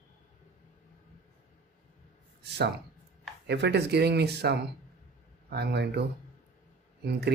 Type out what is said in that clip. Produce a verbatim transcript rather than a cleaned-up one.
Sum. If it is giving me sum, I'm going to increase.